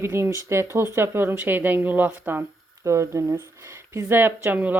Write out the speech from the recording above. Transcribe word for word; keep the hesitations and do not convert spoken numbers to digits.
Bileyim işte tost yapıyorum şeyden, yulaftan gördünüz. Pizza yapacağım yulaf.